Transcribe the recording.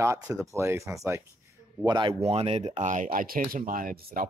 Got to the place and I was like, what I wanted, I changed my mind. I just said, I'll